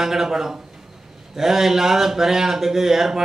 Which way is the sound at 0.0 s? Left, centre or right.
Centre.